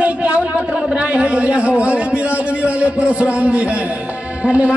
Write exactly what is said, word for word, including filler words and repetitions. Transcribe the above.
इक्यावन पत्र मुद्राएं हैं भैया हो। हमारी बिरादरी वाले परशुराम जी हैं। धन्यवाद।